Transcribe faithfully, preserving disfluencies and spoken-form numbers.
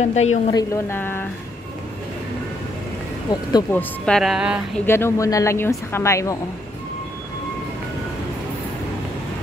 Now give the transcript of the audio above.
Ganda yung relo na octopus para igano mo na lang yung sa kamay mo. Oh.